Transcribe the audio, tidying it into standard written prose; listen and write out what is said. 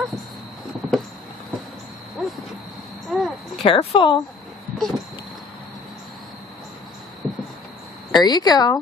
Careful. There you go.